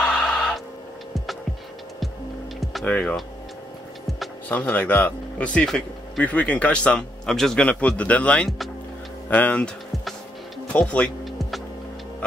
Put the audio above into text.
There you go. Something like that. We'll see if we can catch some. I'm just gonna put the deadline and hopefully.